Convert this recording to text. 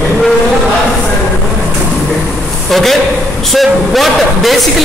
Okay, so what basically